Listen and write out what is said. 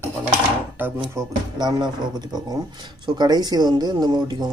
பண்ண போகிறோம். Double four lamina four பற்றி பார்ப்போம். ஸோ கடைசியில் வந்து இந்த மாதிரி ஒட்டிக்கோங்க.